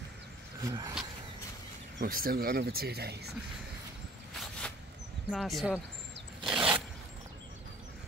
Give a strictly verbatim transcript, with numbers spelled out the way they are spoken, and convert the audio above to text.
We've still got another two days. Yeah. Nice one.